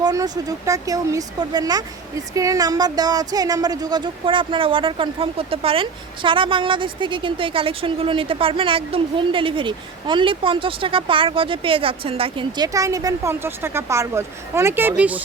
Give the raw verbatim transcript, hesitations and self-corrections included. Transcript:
সুবর্ণ সুযোগটা কেউ মিস করবেন না। স্ক্রিনে নাম্বার দেওয়া আছে, এই নাম্বারে যোগাযোগ করে আপনারা অর্ডার কনফার্ম করতে পারেন। সারা বাংলাদেশ থেকে কিন্তু এই কালেকশনগুলো নিতে পারবেন একদম home delivery. Only পঞ্চাশ টাকা পার গজে পেয়ে যাচ্ছেন। দেখেন, যেটাই নেবেন পঞ্চাশ টাকা পার গজ। অনেকেই।